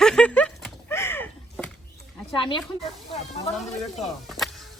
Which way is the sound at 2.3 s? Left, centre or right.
Centre.